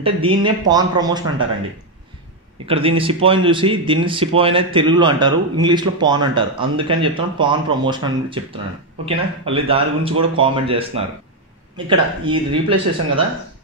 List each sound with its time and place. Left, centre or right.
0.0 s speech: centre
2.6 s speech: centre